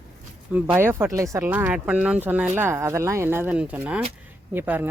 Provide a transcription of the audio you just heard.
Bio ஃபர்டிலைசர்லாம் add பண்ணணும்னு சொன்னேன்ல, அதெல்லாம் என்னதுன்னு சொன்னால் இங்கே பாருங்கள்.